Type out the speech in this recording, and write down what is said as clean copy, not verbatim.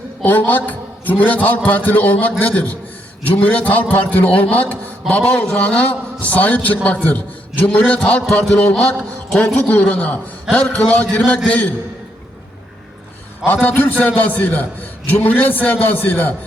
Olmak, Cumhuriyet Halk Partili olmak nedir? Cumhuriyet Halk Partili olmak baba ocağına sahip çıkmaktır. Cumhuriyet Halk Partili olmak koltuk uğruna her kılığa girmek değil. Atatürk sevdasıyla, Cumhuriyet sevdasıyla.